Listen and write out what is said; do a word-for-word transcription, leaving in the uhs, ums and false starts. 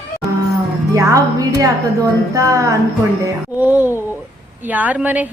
ಯಾವ ವಿಡಿಯೋ ಹಾಕೋದು ಅಂತ ಅನ್ಕೊಂಡೆ. ಓ, ಯಾರ ಮನೆ.